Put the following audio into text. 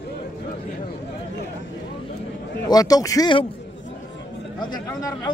وعطوك فيهم؟ هذه عطاونا.